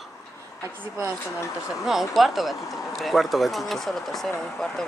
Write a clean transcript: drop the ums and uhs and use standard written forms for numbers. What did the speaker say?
Aquí sí podemos tener un tercero. No, un cuarto gatito, yo creo. Cuarto gatito. No, no solo tercero, un cuarto.